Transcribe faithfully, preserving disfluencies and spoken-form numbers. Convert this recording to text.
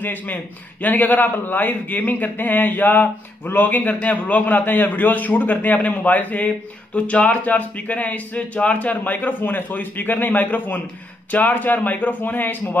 है इसमें, यानी कि अगर आप लाइव गेमिंग करते हैं या व्लॉगिंग करते हैं, व्लॉग बनाते हैं या वीडियोस शूट करते हैं अपने मोबाइल से, तो चार चार स्पीकर हैं इस, चार चार माइक्रोफोन है, सॉरी स्पीकर नहीं माइक्रोफोन, चार चार माइक्रोफोन है इस मोबाइल।